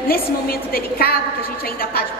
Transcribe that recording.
Nesse momento delicado, que a gente ainda está de